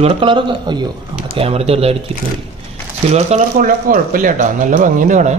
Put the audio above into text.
Silver colour, അയ്യോ നമ്മുടെ camera ചെറുതായിട്ട് ചിരിക്കുന്നു. സിൽവർ കളർ കൊള്ളാം, കുഴപ്പമില്ല കേട്ടോ, നല്ല ഭംഗിയുണ്ട് കാണാൻ.